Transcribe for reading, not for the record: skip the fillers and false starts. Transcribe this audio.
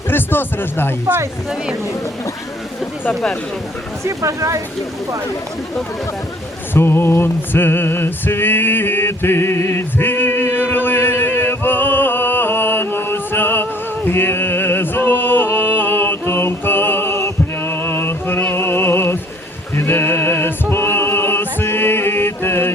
Христос рождається. Всі бажаючі купаються. Сонце світить з гір Ливануся, є золотом каплях рос, іде Спаситель.